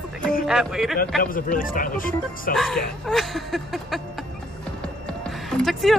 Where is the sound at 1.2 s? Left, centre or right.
Left.